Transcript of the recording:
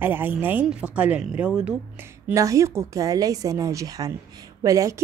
العينين. فقال المروض: نهيقك ليس ناجحا، ولكن.